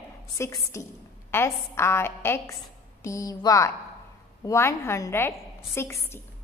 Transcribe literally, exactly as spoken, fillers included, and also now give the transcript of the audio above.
Sixty. S I X T Y, one hundred sixty.